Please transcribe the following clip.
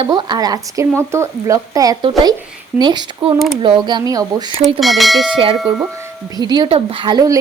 আর আজকের মতো ব্লগটা এতটাই। নেক্সট কোনো ব্লগ আমি অবশ্যই তোমাদেরকে শেয়ার করব। ভিডিওটা ভালো।